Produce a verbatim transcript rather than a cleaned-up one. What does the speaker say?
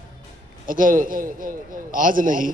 अगर आज नहीं।